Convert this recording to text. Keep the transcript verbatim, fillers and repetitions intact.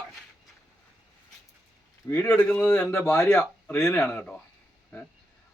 Video എടുക്കുന്നത് എന്റെ ഭാര്യ റീനയാണ് കേട്ടോ. ഏ.